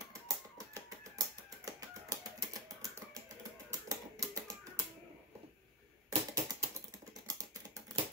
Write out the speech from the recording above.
(no speech)